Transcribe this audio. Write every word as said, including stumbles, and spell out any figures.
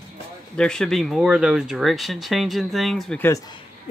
There should be more of those direction changing things, because